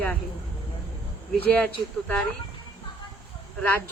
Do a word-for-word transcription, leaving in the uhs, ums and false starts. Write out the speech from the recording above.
आहे. विजयाची तुतारी राज्य.